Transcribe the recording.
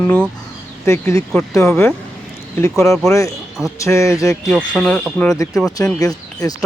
কন্টিনিউতে ক্লিক করতে হবে। ক্লিক করার পরে হচ্ছে যে একটি অপশন আপনারা দেখতে পাচ্ছেন, গেট।